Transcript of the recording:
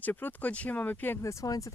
Cieplutko, dzisiaj mamy piękne słońce.